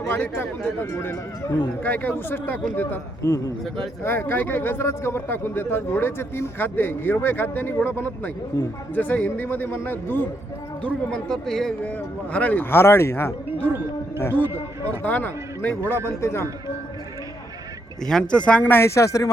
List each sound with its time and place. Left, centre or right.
0.1 s speech: left
3.2 s a man's voice: left
4.0 s speech: left
10.8 s speech: centre
11.8 s speech: centre
12.7 s speech: left
18.0 s speech: centre
18.7 s speech: left